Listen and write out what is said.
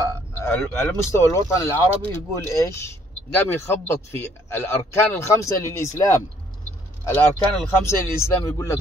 على مستوى الوطن العربي يقول إيش؟ قام يخبط في الأركان الخمسة للإسلام. الأركان الخمسة للإسلام يقول لك.